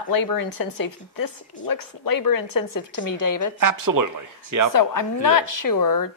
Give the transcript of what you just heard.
Labor intensive. This looks labor intensive to me, David. Absolutely. Yep. So I'm not sure.